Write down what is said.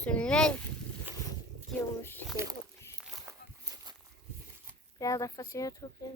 Lan. Diyormuş. Biraz da fasulye toplayalım.